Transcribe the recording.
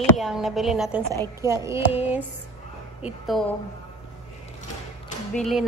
Ang nabili natin sa IKEA is ito. Bili.